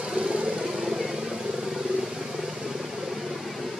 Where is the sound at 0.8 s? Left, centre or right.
Centre.